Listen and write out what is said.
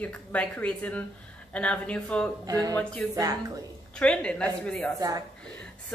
By creating an avenue for doing what you've been trained in. That's really awesome. Exactly.